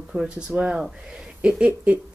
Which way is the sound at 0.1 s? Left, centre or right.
Right.